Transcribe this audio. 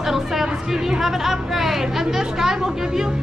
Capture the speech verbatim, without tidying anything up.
It'll say on the screen you have an upgrade, and this guy will give you